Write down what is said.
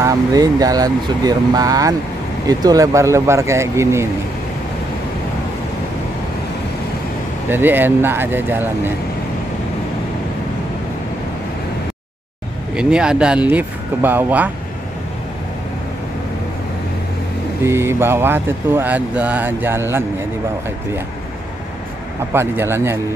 Thamrin, Jalan Sudirman, itu lebar-lebar kayak gini nih. Jadi enak aja jalannya. Ini ada lift ke bawah. Di bawah itu ada jalan ya, di bawah itu ya. Apa di jalannya?